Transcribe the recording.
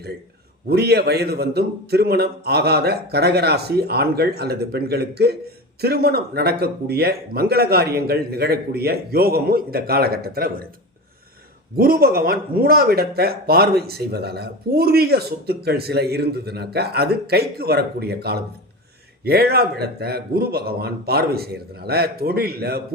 உரிய வயது வந்தும் திருமணம் ஆகாத கடகராசி ஆண்கள் அல்லது பெண்களுக்கு திருமணம் நடக்கக்கூடிய மங்களகாரியங்கள் நிகழக்கூடிய யோகமும் இந்த காலகட்டத்தில் வருது. குரு பகவான் மூணாம் இடத்தை பார்வை செய்வதால பூர்வீக சொத்துக்கள் சில இருந்ததுனாக்க அது கைக்கு வரக்கூடிய காலம் இது. ஏழாம் இடத்தை குரு பகவான் பார்வை செய்யறதுனால தொழிலில்